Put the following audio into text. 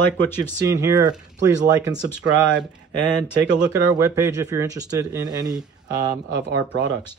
Like what you've seen here, please like and subscribe and take a look at our webpage if you're interested in any of our products.